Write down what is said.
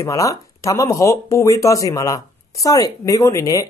မှာလားဒါမှမဟုတ်ပိုဝေးသွားစေမှာလားစတဲ့မေးခွန်းတွေနဲ့။